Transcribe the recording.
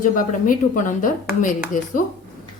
મુજબ આપણે મીઠું પણ અંદર ઉમેરી દેશું.